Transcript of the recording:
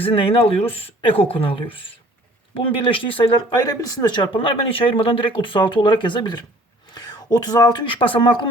Neyini alıyoruz? Ekokunu alıyoruz. Bunun birleştiği sayılar ayırabilirsin de çarpanlar. Ben hiç ayırmadan direkt 36 olarak yazabilirim. 36 3 basamaklı mı?